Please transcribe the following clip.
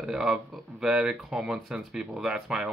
of very common sense people. That's my